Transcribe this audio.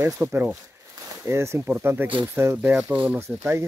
Esto, pero es importante que usted vea todos los detalles.